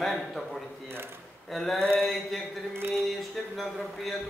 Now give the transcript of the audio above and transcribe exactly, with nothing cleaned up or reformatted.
Μέμπτω πολιτεία. Ελέει και εκτιμής και φιλανθρωπία του.